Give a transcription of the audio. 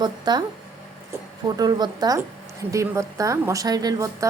ভর্তা, পটল ভর্তা, ডিম ভর্তা, মশারি ডাল ভর্তা।